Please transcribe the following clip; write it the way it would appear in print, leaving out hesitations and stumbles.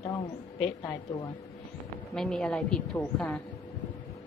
ต้องเป๊ะตายตัว ไม่มีอะไรผิดถูกค่ะ